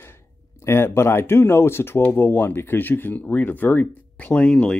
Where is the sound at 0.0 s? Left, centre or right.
Left.